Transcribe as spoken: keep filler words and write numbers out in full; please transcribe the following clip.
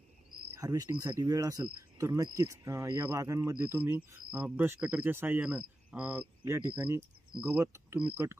हार्वेस्टिंगसाठी वेळ असेल तर नक्कीच या बागांमध्ये तुम्ही ब्रश कटरच्या साहाय्यानं या ठिकाणी गवत तुम्ही कट.